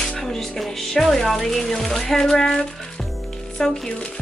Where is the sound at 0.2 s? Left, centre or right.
Centre.